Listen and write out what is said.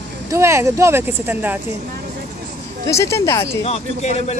Dov'è che siete andati? Dove siete andati? No, tu che eri bella.